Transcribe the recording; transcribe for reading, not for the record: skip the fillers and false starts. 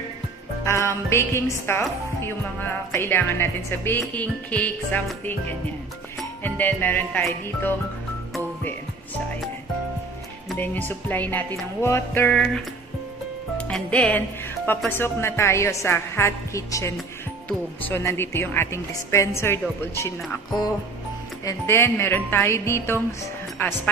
Baking stuff, yung mga kailangan natin sa baking, cake, something, ganyan. And then, meron tayo ditong oven. So, ayan. And then, yung supply natin ng water. And then, papasok na tayo sa hot kitchen 2. So, nandito yung ating dispenser. Double chin na ako. And then, meron tayo ditong